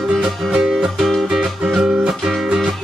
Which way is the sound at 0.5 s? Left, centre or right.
Centre.